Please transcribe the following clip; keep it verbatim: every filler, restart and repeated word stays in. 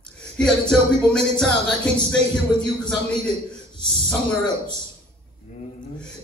He had to tell people many times, I can't stay here with you because I'm needed somewhere else. Mm-hmm.